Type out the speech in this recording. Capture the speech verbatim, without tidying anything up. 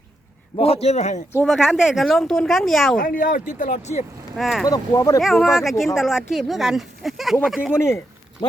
บอกเขาเก็บไว้ให้ ปลูกมะขามเทศก็ลงทุนครั้งเดียว ครั้งเดียวกินตลอดชีพ อ่า ไม่ต้องกลัวไม่ได้ แนวห่อก็กินตลอดชีพคือกัน ถุงพลาสติกมื้อนี้